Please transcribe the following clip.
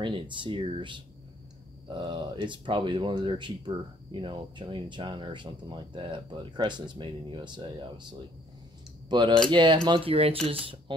Rented Sears. It's probably one of their cheaper, you know, made in China or something like that. But Crescent's made in USA, obviously. But yeah, monkey wrenches.